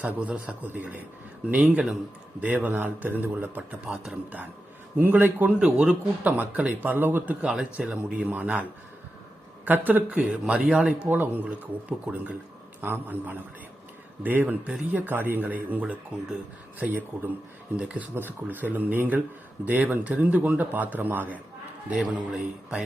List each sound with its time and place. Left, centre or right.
0.0 s speech: right
3.8 s speech: centre
4.9 s speech: right
7.4 s speech: centre
8.3 s speech: right
9.6 s speech: right; by 11.1 s centre
11.1 s speech: right
18.1 s speech: right; by 22.8 s centre